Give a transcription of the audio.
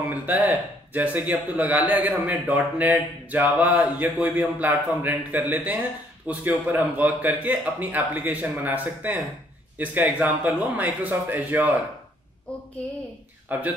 मिलता है। जैसे कि अब तू लगा ले, अगर हमें .NET, जावा या कोई भी हम प्लेटफॉर्म रेंट कर लेते हैं, उसके ऊपर हम वर्क करके अपनी एप्लीकेशन बना सकते हैं। इसका एग्जाम्पल हुआ माइक्रोसॉफ्ट एज्योर। ओके। अब जो